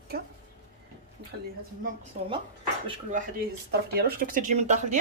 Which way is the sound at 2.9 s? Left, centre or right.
Right.